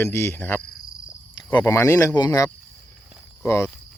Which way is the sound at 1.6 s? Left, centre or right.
Left.